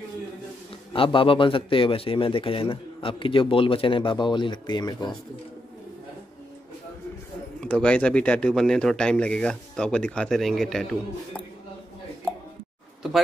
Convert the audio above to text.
आप बाबा बन सकते हो वैसे, मैं देखा जाए ना, आपकी जो बोल बचन है बाबा वाली लगती है मेरे को। तो गाइस अभी टैटू बनने में थोड़ा टाइम लगेगा, तो आपको दिखाते रहेंगे टैटू। तो भाई।